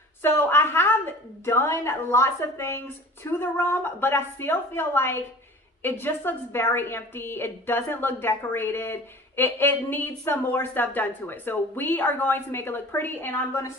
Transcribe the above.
So I have done lots of things to the room, but I still feel like it just looks very empty. It doesn't look decorated. It needs some more stuff done to it. So we are going to make it look pretty, and I'm going to